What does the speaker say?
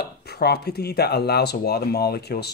Property that allows the water molecules